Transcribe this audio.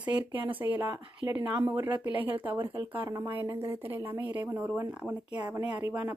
செயற்கையான செயலா, இல்லாட்டி நாம் விடுற பிழைகள் தவறுகள் காரணமாக என்னங்கிறதுல எல்லாமே இறைவன் ஒருவன், அவனுக்கே அவனே அறிவான்.